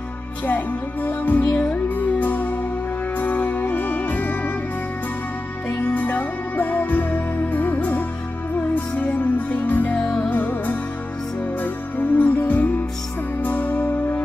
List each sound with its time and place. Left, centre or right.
1.0 s music: left
1.5 s music: left
5.9 s music: left
9.9 s music: left
10.3 s music: left